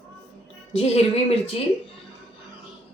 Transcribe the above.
जी हिरवी मिरची.